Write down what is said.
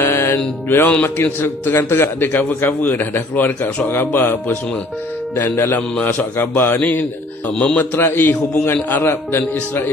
Dan dia orang makin terang-terang, ada cover-cover dah keluar dekat surat khabar apa semua. Dan dalam surat khabar ni, memeterai hubungan Arab dan Israel.